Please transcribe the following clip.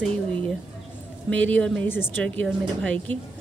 ही हुई है, मेरी और मेरी सिस्टर की और मेरे भाई की।